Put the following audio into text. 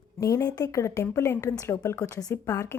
నేనైతే ఇక్కడ temple entrance లోపలికి వచ్చేసి పార్కింగ్.